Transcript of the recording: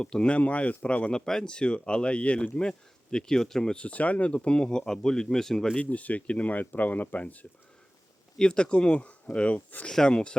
Тобто не мають права на пенсію, але є людьми, які отримують соціальну допомогу, або людьми з інвалідністю, які не мають права на пенсію. І в цьому все.